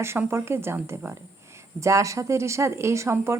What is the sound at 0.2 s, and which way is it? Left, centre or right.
Speech, right.